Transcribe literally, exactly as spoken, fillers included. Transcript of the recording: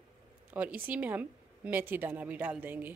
और इसी में हम मेथी दाना भी डाल देंगे।